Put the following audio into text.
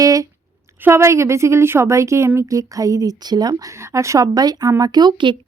সবাইকে, বেসিক্যালি সবাইকেই আমি কেক খাইয়ে দিচ্ছিলাম, আর সবাই আমাকেও কেক।